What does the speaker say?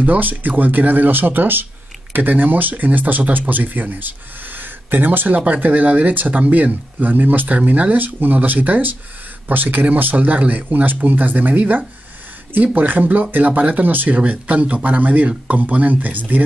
2 y cualquiera de los otros que tenemos en estas otras posiciones. Tenemos en la parte de la derecha también los mismos terminales, 1, 2 y 3, por si queremos soldarle unas puntas de medida. Y, por ejemplo, el aparato nos sirve tanto para medir componentes directamente.